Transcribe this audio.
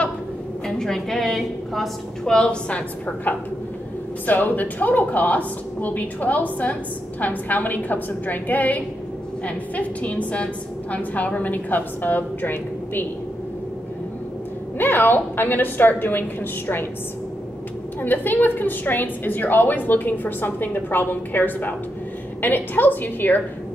And drink A cost 12 cents per cup. So the total cost will be 12 cents times how many cups of drink A and 15 cents times however many cups of drink B. Now I'm going to start doing constraints. And the thing with constraints is you're always looking for something the problem cares about. And it tells you here,